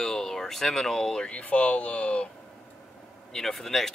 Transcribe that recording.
Or Seminole or Eufaula, you know, for the next